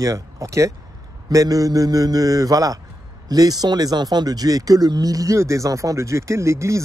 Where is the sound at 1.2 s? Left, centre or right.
Right.